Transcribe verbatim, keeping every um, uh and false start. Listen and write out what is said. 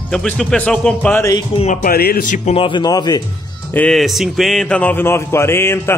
Então por isso que o pessoal compara aí com aparelhos tipo nove nove cinquenta, nove nove quarenta.